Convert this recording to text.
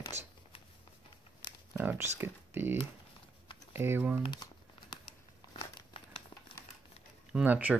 Now just get the A ones. I'm not sure.